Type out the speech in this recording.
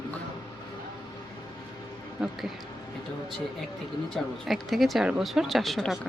ওকে। এটা হচ্ছে 1 থেকে নিয়ে 4 বছর। 1 থেকে 4 বছর, 400 টাকা।